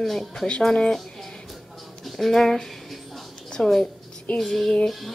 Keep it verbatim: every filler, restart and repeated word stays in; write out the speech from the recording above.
And I push on it in there so it's easy.